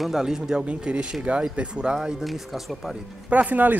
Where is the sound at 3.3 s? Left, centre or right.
Right.